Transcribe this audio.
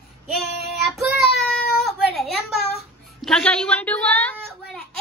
Yeah, I put up with a Lambo. Kaka, you want to do one?